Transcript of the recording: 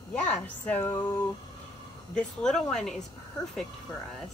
Yeah, so this little one is perfect for us.